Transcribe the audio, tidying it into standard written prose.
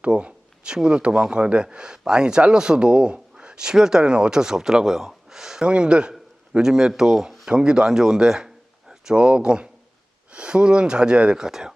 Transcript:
또 친구들도 많고 하는데 많이 잘랐어도 12월 달에는 어쩔 수 없더라고요. 형님들 요즘에 또 경기도 안 좋은데 조금 술은 자제해야 될 것 같아요.